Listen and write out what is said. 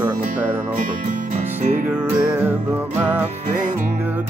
Starting the pattern over. My cigarette, but my finger.